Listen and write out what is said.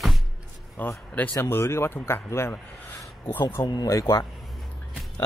Rồi, đây xe mới thì các bác thông cảm giúp em là cũng không không ấy quá.